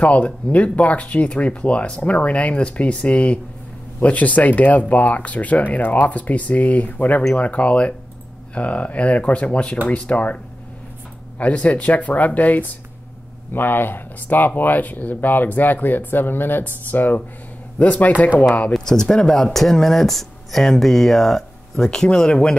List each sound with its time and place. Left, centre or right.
0.0 s speech: left
13.5 s speech: left
18.7 s speech: centre